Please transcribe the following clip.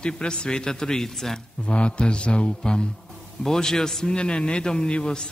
Presvete Trojice. Vate zaupam. Božje usmiljenje nedomljivo.